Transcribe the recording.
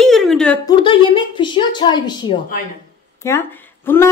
24 burada yemek pişiyor, çay pişiyor. Aynen. Ya bunlar.